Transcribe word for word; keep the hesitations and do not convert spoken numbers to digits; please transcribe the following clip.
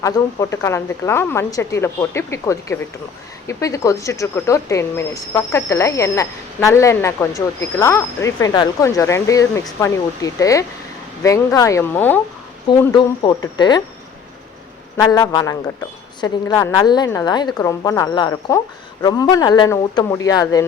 அதுவும் போட்டு கலந்துக்கலாம். மண் சட்டியில் போட்டு இப்படி கொதிக்க விட்டுறணும். இப்போ இது கொதிச்சுட்ருக்கட்டும் ஒரு டென் மினிட்ஸ். பக்கத்தில் எண்ணெய், நல்லெண்ணெய் கொஞ்சம் ஊற்றிக்கலாம், ரீஃபைண்ட் ஆயில் கொஞ்சம், ரெண்டையும் மிக்ஸ் பண்ணி ஊற்றிட்டு வெங்காயமும் பூண்டும் போட்டுட்டு நல்லா வணங்கட்டும். சரிங்களா? நல்லெண்ணெய் தான் இதுக்கு ரொம்ப நல்லாயிருக்கும். ரொம்ப நல்லெண்ணெய் ஊற்ற முடியாது.